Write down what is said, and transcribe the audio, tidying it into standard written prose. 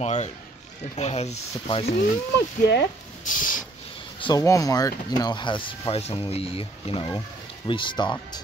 Walmart has surprisingly. Yeah. So Walmart, you know, has surprisingly, you know, restocked.